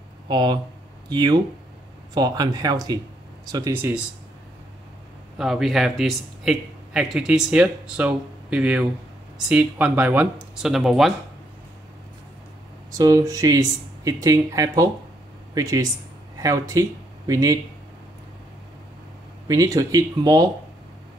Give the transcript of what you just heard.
Or U for unhealthy. So this is we have these 8 activities here. So we will see it one by one. So number 1. So she is eating apple, which is healthy. We need to eat more.